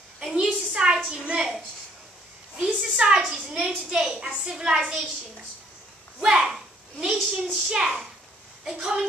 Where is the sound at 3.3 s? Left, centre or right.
Centre.